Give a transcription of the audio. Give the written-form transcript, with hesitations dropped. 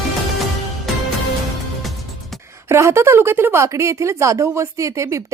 राहता तालुक्यातील वाकडी येथील जाधव वस्ती येथे बिबट्या.